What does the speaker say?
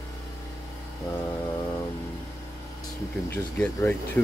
We can just get right to